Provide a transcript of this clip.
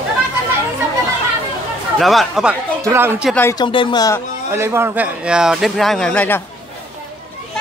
Dạ bạn, chúng ta cũng chia tay trong đêm đêm thứ hai ngày hôm nay nha.